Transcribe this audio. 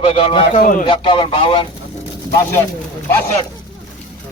51, 52, 65, 65.